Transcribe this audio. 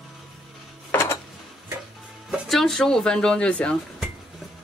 蒸15分钟就行。